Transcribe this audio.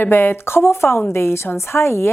벨벳 커버 파운데이션 사이에.